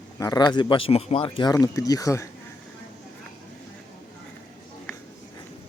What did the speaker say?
Наразі бачимо хмарки, гарно під'їхали.